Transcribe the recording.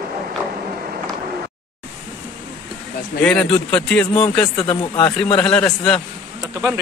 اینه دود پتی از مو هم کسته دمو آخری مرحله رسیده. تقریبا.